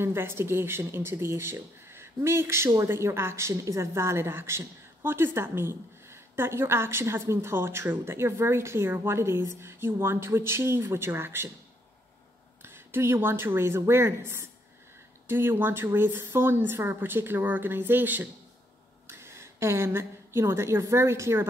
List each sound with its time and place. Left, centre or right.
0.0 s speech: right
12.6 s a woman's voice: right